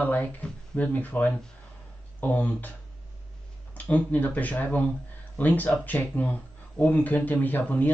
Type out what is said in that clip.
Like, würde mich freuen. Und unten in der Beschreibung Links abchecken. Oben könnt ihr mich abonnieren.